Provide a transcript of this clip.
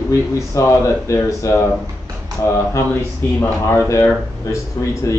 We saw that there's how many stemma are there? There's 3 to the